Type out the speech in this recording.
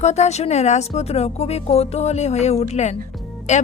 কথা শুনে রাজপুত্র খুবই কৌতূহলী হয়ে উঠলেন।